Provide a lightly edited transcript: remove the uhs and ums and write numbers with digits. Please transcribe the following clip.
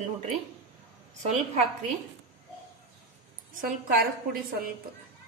ನೋಡ್ರಿ, ಸ್ವಲ್ಪ ಹಾಕ್ರಿ, ಸ್ವಲ್ಪ ಖಾರದ ಪುಡಿ ಸ್ವಲ್ಪ.